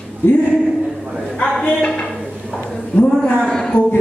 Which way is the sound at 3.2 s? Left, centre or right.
Centre.